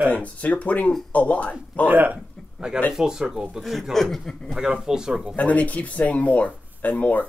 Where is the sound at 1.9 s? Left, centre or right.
Right.